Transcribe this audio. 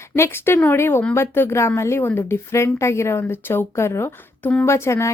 Next ನೋಡಿ, 9 ಗ್ರಾಮಲ್ಲಿ ಒಂದು different ಆಗಿರೋ ಒಂದು ಚೌಕರು ತುಂಬ ಚೆನ್ನಾಗಿ.